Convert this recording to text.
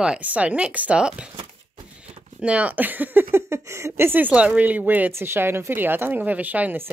Right, so next up, now this is like really weird to show in a video. I don't think I've ever shown this.